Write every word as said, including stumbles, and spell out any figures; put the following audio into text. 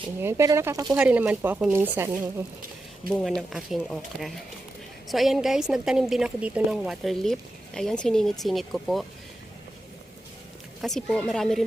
Ayan. Pero nakakakuha rin naman po ako minsan ng bunga ng aking okra. So ayan guys, nagtanim din ako dito ng water leaf. Ayan, siningit-singit ko po. Kasi po marami rin